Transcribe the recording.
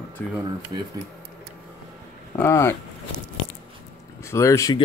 250. All right. So there she